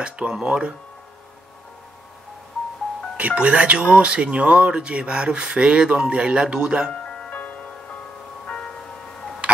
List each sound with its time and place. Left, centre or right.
0.0 s speech: right
3.2 s speech: right
7.2 s music: left
9.4 s music: right